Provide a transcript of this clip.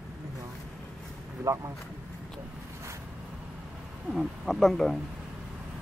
Vlog មក អត់ដឹងដែរ។